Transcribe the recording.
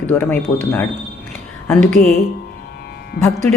దూరమైపోతున్నాడు. అందుకే భక్తుడి.